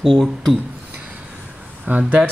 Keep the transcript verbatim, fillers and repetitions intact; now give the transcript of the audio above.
four two. Uh, that's